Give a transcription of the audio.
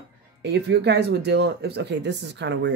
If you guys would deal, okay, this is kind of weird.